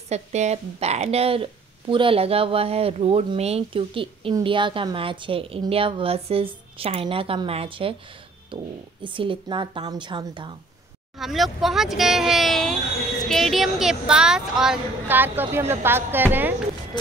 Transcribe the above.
सकते हैं बैनर पूरा लगा हुआ है रोड में, क्योंकि इंडिया का मैच है, इंडिया वर्सेस चाइना का मैच है, तो इसीलिए इतना तामझाम था। हम लोग पहुंच गए हैं स्टेडियम के पास और कार को भी हम लोग पार्क कर रहे हैं। तो।